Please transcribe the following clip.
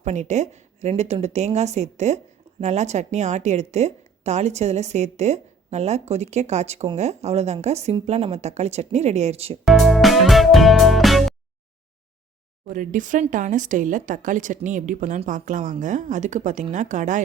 பண்ணிவிட்டு 2 துண்டு தேங்காய் சேர்த்து நல்லா சட்னி ஆட்டி எடுத்து தாளிச்சதில் சேர்த்து நல்லா கொதிக்க காய்ச்சிக்கோங்க. அவ்வளோதாங்க, சிம்பிளாக நம்ம தக்காளி சட்னி ரெடி ஆயிடுச்சு. ஒரு டிஃப்ரெண்ட்டான ஸ்டைலில் தக்காளி சட்னி எப்படி பண்ணலான்னு பார்க்கலாம் வாங்க. அதுக்கு பார்த்திங்கன்னா கடாயில்.